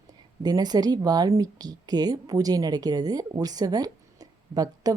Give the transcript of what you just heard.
தினசரி வால்மீகிக்கு பூஜை நடக்கிறது. உற்சவர் பக்த.